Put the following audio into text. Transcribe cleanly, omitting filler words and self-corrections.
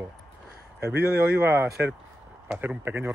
El vídeo de hoy va a ser para hacer un pequeño